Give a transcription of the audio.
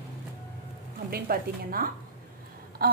அப்படின்னு பார்த்தீங்கன்னா,